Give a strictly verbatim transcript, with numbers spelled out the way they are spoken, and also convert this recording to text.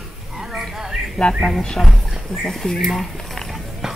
Látványosabb ez a téma.